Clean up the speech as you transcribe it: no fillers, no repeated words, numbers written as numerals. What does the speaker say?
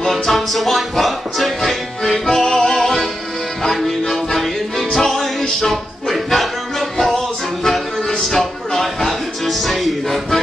The time, so I worked to keep me warm. Banging away in me toy shop, with never a pause and never a stop, for I had to see the